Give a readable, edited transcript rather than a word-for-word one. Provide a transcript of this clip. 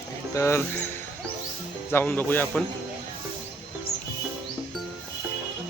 तर जाऊन बघूया आपण.